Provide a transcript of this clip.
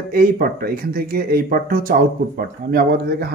এই পার্টটা, এখান থেকে এই পার্টটা হচ্ছে আউটপুট পার্ট। আমি আবার এটাকে।